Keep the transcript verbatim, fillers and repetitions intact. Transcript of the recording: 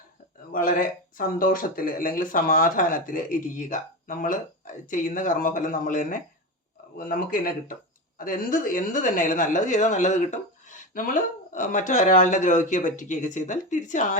വളരെ സന്തോഷത്തിൽ അല്ലെങ്കിൽ സമാധാനത്തിൽ ഇരിക്കുക. നമ്മൾ ചെയ്യുന്ന കർമ്മഫലം നമ്മൾ തന്നെ നമുക്ക് തന്നെ കിട്ടും. അതെന്ത് എന്ത് തന്നെയായാലും നല്ലത് ചെയ്താൽ നല്ലത് കിട്ടും. നമ്മൾ മറ്റൊരാളിനെ ദ്രോഹിക്കുകയോ പറ്റിക്കുകയൊക്കെ ചെയ്താൽ തിരിച്ച് ആ.